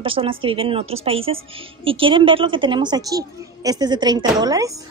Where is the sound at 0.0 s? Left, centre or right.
Centre.